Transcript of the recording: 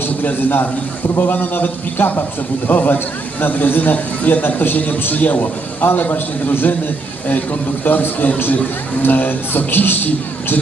Drezynami. Próbowano nawet pick-upa przebudować na drezynę, jednak to się nie przyjęło. Ale właśnie drużyny konduktorskie, czy sokiści, czy